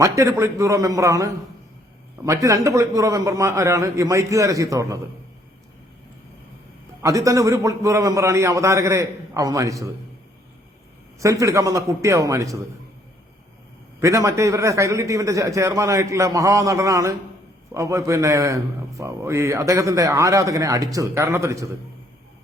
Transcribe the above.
മറ്റൊരു polit bureau മെമ്പറാണ്, മറ്റ് രണ്ട് പൊളിറ്റ് ബ്യൂറോ മെമ്പർമാരാണ് ഈ മൈക്കുകാരെ ചീത്ത പറഞ്ഞത്. അതിൽ തന്നെ ഒരു പൊളിറ്റ് ബ്യൂറോ മെമ്പറാണ് ഈ അവതാരകരെ അവമാനിച്ചത്, സെൽഫി എടുക്കാൻ വന്ന കുട്ടിയെ അവമാനിച്ചത്. പിന്നെ മറ്റേ ഇവരുടെ കൈരളി ടീമിന്റെ ചെയർമാനായിട്ടുള്ള മഹാനടനാണ് പിന്നെ ഈ അദ്ദേഹത്തിന്റെ ആരാധകനെ അടിച്ചത്, കരണത്തടിച്ചത്.